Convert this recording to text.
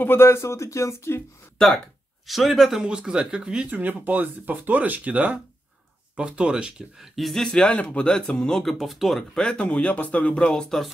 Попадается вот такенский. Так, что, ребята, я могу сказать? Как видите, у меня попалось повторочки, да? Повторочки. И здесь реально попадается много повторок. Поэтому я поставлю Бравл Stars.